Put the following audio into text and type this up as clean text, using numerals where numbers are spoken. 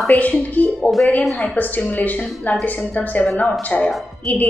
పేషెంట్కి ovarian hyper stimulation లాంటి symptoms ఏమన్నా వచ్చాయా? ఈ